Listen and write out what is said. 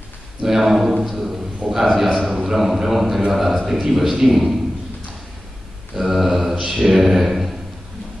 Noi am avut ocazia să lucrăm împreună în perioada respectivă, știm ce